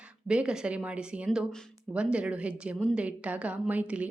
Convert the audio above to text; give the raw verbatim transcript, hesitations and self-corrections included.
ಬೇಗ ಸರಿ ಮಾಡಿಸಿ ಎಂದು ಒಂದೆರಡು ಹೆಜ್ಜೆ ಮುಂದೆ ಇಟ್ಟಾಗ ಮೈಥಿಲಿ.